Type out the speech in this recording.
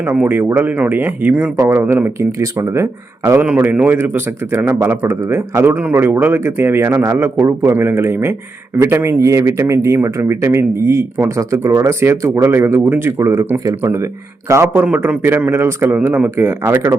நம்முடைய உடலினுடைய இம்யூன் பவரை வந்து நமக்கு இன்க்ரீஸ் பண்ணுது. அதாவது நம்மளுடைய நோய் எதிர்ப்பு சக்தி திறனை பலப்படுத்துது. அதோடு நம்மளுடைய உடலுக்கு தேவையான நல்ல கொழுப்பு அமிலங்களையுமே vitamin A, vitamin D மற்றும் விட்டமின் இ போன்ற சத்துக்களோட சேர்த்து உடலை வந்து உறிஞ்சிக் கொள்வதற்கும் ஹெல்ப் பண்ணுது. காப்பர் மற்றும் பிற மினரல்ஸ்கள் வந்து நமக்கு அவகேடோ.